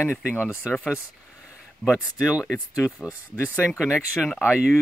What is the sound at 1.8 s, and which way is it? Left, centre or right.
Speech, centre.